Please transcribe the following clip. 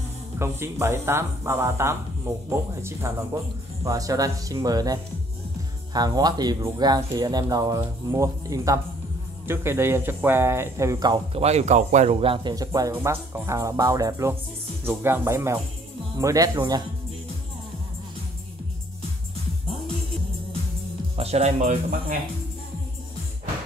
0978 338 14, em ship hàng toàn quốc. Và sau đây xin mời anh em. Hàng hóa thì ruột gan thì anh em nào mua yên tâm. Trước khi đi em sẽ que theo yêu cầu, các bác yêu cầu que ruột gan thì em sẽ que cho các bác. Còn hàng là bao đẹp luôn, ruột gan 7 mèo mới đét luôn nha. Và sau đây mời các bác nghe.